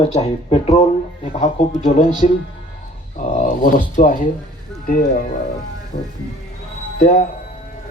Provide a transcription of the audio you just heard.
आहे. पेट्रोल एक हा खूप ज्वलनशील वस्तू आहे. ते त्या.